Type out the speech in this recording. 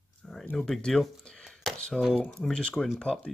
All right, no big deal. So let me just go ahead and pop these.